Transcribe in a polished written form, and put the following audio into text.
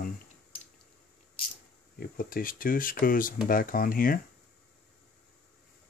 You put these two screws back on here.